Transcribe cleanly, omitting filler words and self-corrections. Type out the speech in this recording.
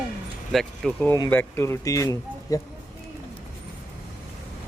Back to home, back to routine. या.